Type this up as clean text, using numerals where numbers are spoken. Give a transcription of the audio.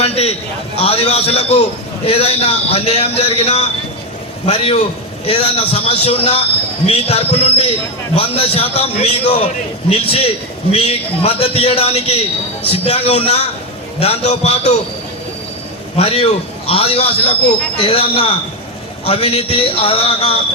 ఆదివాసులకు ఏదైనా అన్యాయం జరిగినా మరియు ఏదైనా సమస్య ఉన్నా మీ తరపు నుండి 100% మీకు నిలిచి మీ మద్దతు ఇవ్వడానికి సిద్ధంగా ఉన్నా. దాంతోపాటు మరియు ఆదివాసులకు ఏదన్నా అవినీతి అలాగా.